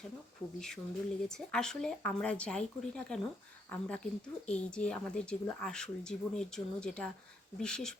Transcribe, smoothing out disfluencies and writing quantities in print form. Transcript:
খুবই সুন্দর লেগেছে। আসলে আমরা যাই করি না কেন, আমরা কিন্তু এই যে আমাদের যেগুলো আসল জীবনের জন্য যেটা বিশেষ।